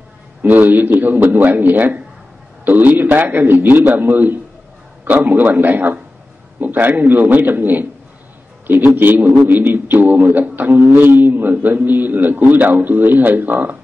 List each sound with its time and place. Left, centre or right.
0.4 s a man's voice: right